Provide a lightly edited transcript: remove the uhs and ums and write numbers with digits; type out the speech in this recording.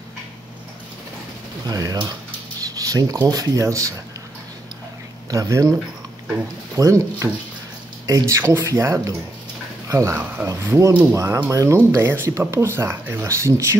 Aí, ó, sem confiança. Tá vendo o quanto é desconfiado? Olha lá, voa no ar, mas não desce para pousar. Ela sentiu.